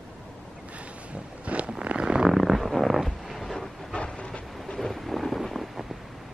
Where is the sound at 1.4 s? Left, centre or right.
Right.